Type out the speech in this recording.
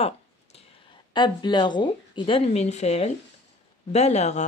أبلغ إذن من فعل بلغ.